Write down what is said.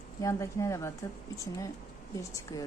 Yandakine de batıp üçünü bir çıkıyorum.